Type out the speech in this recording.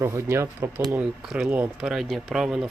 Доброго дня, пропоную крило переднє праве на.